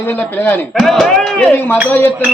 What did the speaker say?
5 ఏళ్ళ పిల్లగాని నీకు మద్రా చేస్తాను.